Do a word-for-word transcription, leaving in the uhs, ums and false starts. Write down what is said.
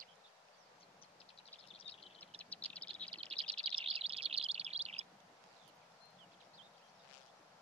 (no speech)